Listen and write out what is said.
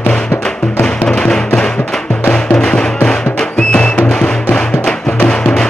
(no speech)